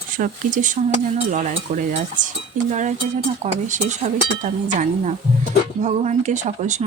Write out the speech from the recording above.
সব কিছুর সঙ্গে যেন লড়াই করে যাচ্ছি। এই লড়াইটা যেন কবে শেষ হবে সেটা আমি জানি না। ভগবানকে সকল সময়।